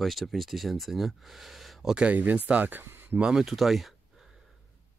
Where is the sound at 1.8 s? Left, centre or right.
Centre.